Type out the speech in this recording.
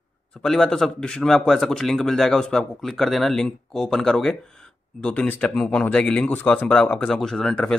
तो पहली बात तो सब डिस्क्रिप्शन में आपको ऐसा कुछ लिंक मिल जाएगा, उस पर आपको क्लिक कर देना। लिंक को ओपन करोगे 2-3 स्टेप में ओपन हो जाएगी लिंक। उसके बाद सिंपल आपके सामने कुछ ऐसा इंटरफेस।